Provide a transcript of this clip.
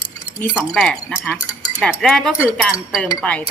มี 2 แบบนะคะ แบบแรกก็คือการเติมไป